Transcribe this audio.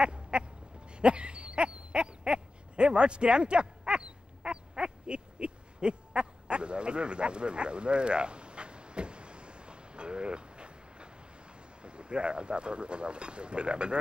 Jeg vart skremt, ja.